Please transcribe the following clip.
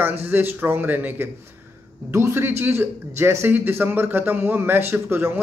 Chances है strong रहने के। दूसरी चीज, जैसे ही दिसंबर खत्म हुआ मैं शिफ्ट हो जाऊंगा।